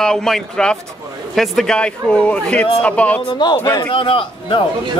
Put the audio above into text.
Minecraft. Has the guy who hits about 20. No.